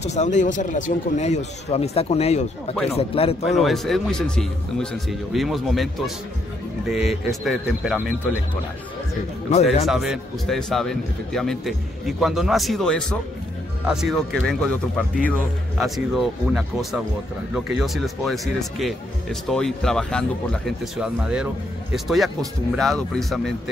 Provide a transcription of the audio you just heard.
¿Hasta dónde llegó esa relación con ellos, su amistad con ellos, para que se aclare todo? Bueno, es muy sencillo, es muy sencillo. Vivimos momentos de este temperamento electoral. Sí. Ustedes saben, efectivamente. Y cuando no ha sido eso, ha sido que vengo de otro partido, ha sido una cosa u otra. Lo que yo sí les puedo decir es que estoy trabajando por la gente de Ciudad Madero. Estoy acostumbrado precisamente.